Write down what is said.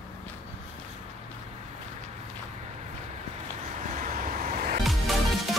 (no speech)